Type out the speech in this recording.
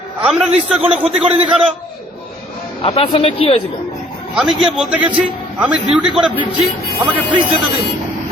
আমরা নিশ্চয় কোনো ক্ষতি করিনি কারো। আপনার সঙ্গে কি হয়েছিল? আমি গিয়ে বলতে গেছি, আমি ডিউটি করে ফিরছি, আমাকে প্লিজ যেতে দিন।